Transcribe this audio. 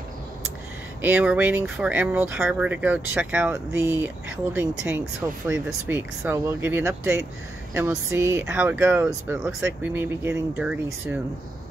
And we're waiting for Emerald Harbor to go check out the holding tanks hopefully this week. So we'll give you an update and we'll see how it goes. But it looks like we may be getting dirty soon.